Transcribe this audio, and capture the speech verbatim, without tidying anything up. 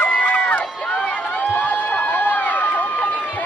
Let's give a round of applause for all our homecoming.